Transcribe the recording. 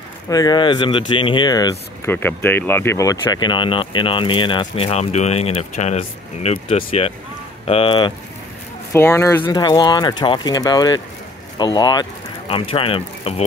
Hey guys, M13 here. Is a quick update. A lot of people are checking in on me and asking me how I'm doing and if China's nuked us yet. Foreigners in Taiwan are talking about it a lot. I'm trying to avoid.